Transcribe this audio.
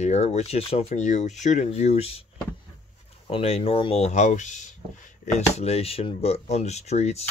Here, which is something you shouldn't use on a normal house installation, but on the streets.